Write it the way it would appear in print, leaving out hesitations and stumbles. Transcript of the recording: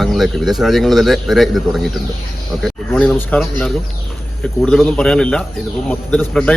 ഭാഗങ്ങളിലേക്ക്, വിദേശ രാജ്യങ്ങളിൽ വരെ ഇത് തുടങ്ങിയിട്ടുണ്ട്. Okay. Good morning, നമസ്കാരം എല്ലാവർക്കും. കൂടുതലൊന്നും പറയാനില്ല. ഇതിപ്പോൾ മൊത്തത്തിൽ സ്പ്രെഡായി.